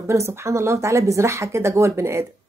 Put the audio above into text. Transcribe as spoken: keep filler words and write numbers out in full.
ربنا سبحانه الله وتعالى بيزرعها كده جوه البني آدم.